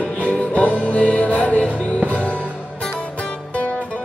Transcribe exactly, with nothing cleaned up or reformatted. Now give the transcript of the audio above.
You only let it be.